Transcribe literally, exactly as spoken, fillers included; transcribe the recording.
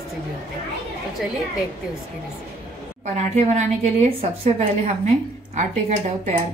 भी होते हैं। तो चलिए देखते हैं उसकी रेसिपी। पराठे बनाने के लिए सबसे पहले हमने आटे का डो तैयार।